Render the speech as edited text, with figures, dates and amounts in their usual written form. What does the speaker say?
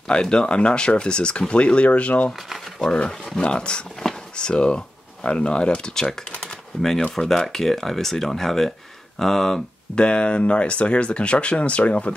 I'm not sure if this is completely original or not. So I don't know, I'd have to check the manual for that kit. I obviously don't have it. Then, alright, so here's the construction, starting off with